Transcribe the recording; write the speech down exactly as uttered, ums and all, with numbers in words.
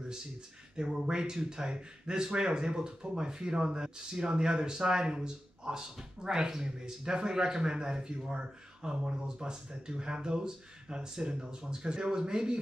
Seats. They were way too tight. This way I was able to put my feet on the seat on the other side, and it was awesome. Right. Definitely amazing. Definitely Right. recommend that if you are on one of those buses that do have those, uh, sit in those ones, because it was maybe